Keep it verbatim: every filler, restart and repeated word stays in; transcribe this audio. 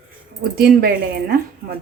ಉದ್ದಿನ ಬೇಳೆಯನ್ನು.